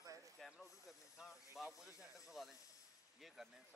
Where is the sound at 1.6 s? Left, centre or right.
Centre.